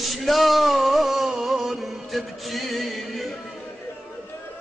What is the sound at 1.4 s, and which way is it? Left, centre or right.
Music, centre.